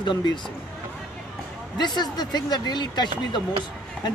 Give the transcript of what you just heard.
Gambhir Singh. This is the thing that really touched me the most. And